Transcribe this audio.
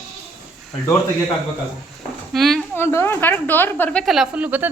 ಅಲ್ಲಿ door ತೆಗಿಯಕ್ಕಾಗ್ಬೇಕಲ್ಲ. Door correct, door ಬರಬೇಕಲ್ಲ full ಬರ್ತದ.